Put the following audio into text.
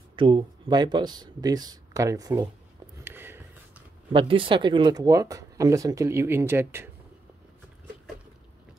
to bypass this current flow. But this circuit will not work unless until you inject.